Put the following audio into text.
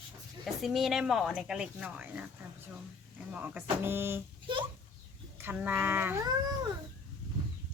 กะซิมีในหม้อในกะเล็กหน่อยนะท่านผู้ชม ในหม้อกะซิมี คะน้า